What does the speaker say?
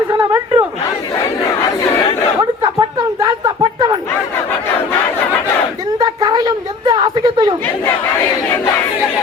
என்றும் ஒடுக்கப்பட்டவன் தாழ்த்தப்பட்டவன் எந்த கரையும் எந்த அசிங்கத்தையும்.